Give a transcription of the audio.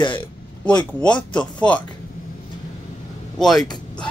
Like, what the fuck? Like,